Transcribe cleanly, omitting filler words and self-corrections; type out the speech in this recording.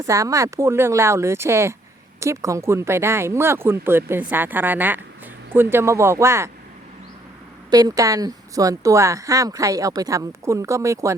สามารถพูดเรื่องราวหรือแชร์คลิปของคุณไปได้ เมื่อคุณเปิดเป็นสาธารณะ คุณจะมาบอกว่า เป็นการส่วนตัวห้ามใครเอาไปทำคุณก็ไม่ควร